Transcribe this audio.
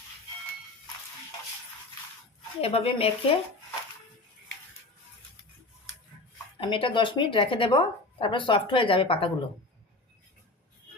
এভাবে মেখে আমি এটা 10 মিনিট রেখে দেব, তারপর সফট হয়ে যাবে পাতাগুলো।